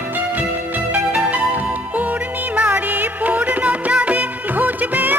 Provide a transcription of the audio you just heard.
পূর্ণিমারি পূর্ণ চাঁদে ঘুচবে।